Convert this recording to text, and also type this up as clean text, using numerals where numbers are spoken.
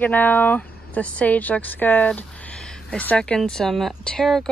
The sage looks good. I stuck in some tarragon.